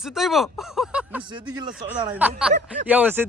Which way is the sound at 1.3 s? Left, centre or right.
Centre.